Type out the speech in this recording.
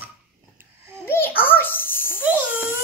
B O C.